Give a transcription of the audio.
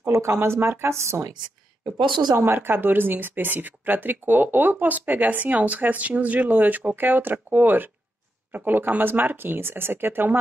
Colocar umas marcações. Eu posso usar um marcadorzinho específico para tricô, ou eu posso pegar assim, ó, uns restinhos de lã de qualquer outra cor para colocar umas marquinhas. Essa aqui é até uma